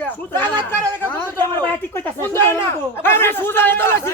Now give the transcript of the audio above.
জাগাত করে দেখে আমার ভাই ঠিক কইতাছে। কোন যায় না? আরে সুজা এত।